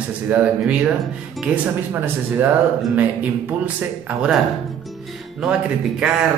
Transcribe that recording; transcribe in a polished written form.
Necesidad en mi vida, que esa misma necesidad me impulse a orar, no a criticar.